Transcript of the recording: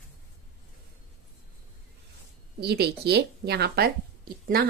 ये देखिए यहाँ पर इतना।